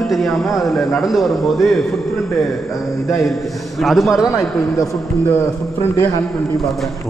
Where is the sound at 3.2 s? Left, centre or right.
Centre.